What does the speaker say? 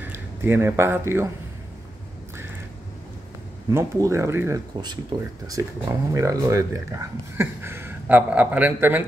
Tiene patio. No pude abrir el cosito este, así que vamos a mirarlo desde acá. Aparentemente.